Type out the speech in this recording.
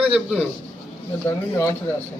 చెప్తున్నాను. దాన్ని మేము ఆన్సర్ చేస్తాం.